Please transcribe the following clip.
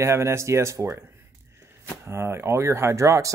To have an SDS for it. All your hydroxide.